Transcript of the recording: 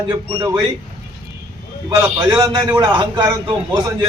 చెప్పుకుంటూ పోయి ఇవాళ ప్రజలందరినీ కూడా అహంకారంతో మోసం.